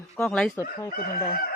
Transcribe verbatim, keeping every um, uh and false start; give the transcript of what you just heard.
กล้องไลฟ์สดค่อยเป็นยังไง